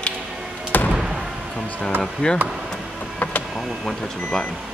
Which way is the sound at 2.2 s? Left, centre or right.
Left.